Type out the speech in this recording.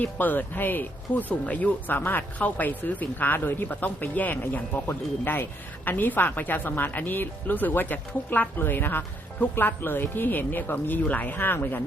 เปิดให้ผู้สูงอายุสามารถเข้าไปซื้อสินค้าโดยที่บ่ต้องไปแย่งอะหยังกับคนอื่นได้ อันนี้ฝากประชาสัมพันธ์ อันนี้รู้สึกว่าจะทุกรัฐเลยนะคะ ทุกรัฐเลยที่เห็นเนี่ยก็มีอยู่หลายห้างเหมือนกัน